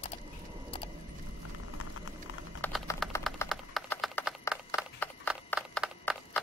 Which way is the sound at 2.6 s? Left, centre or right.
Centre.